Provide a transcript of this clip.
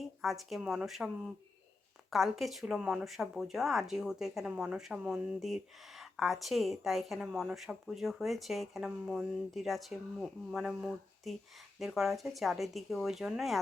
আজকে মনসা, কালকে ছিল মনসা পুজো, আর যেহেতু এখানে মনসা মন্দির আছে তাই এখানে মনসা পুজো হয়েছে। এখানে মন্দির আছে, মানে মূর্তি বের করা হয়েছে চারিদিকে, ওই জন্যই।